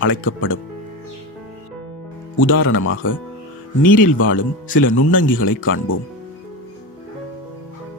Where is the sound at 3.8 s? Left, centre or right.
Left.